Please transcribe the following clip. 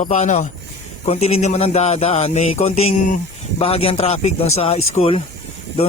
Paano? Konti lang naman ang dadaan. May konting bahagyang traffic doon sa school. Doon.